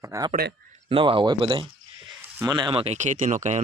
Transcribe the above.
પણ આપણે નવા હોય બધાય, મને આમાં કંઈ ખેતીનો કંઈ.